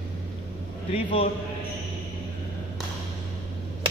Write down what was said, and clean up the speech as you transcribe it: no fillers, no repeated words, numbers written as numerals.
3-4.